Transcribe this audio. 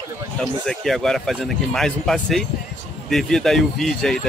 Estamos aqui agora fazendo aqui mais um passeio. Devido aí o vídeo aí.